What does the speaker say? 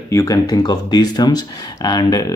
You can think of these terms, and